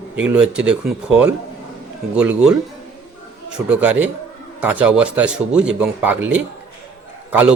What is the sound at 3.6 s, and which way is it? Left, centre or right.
Speech, centre.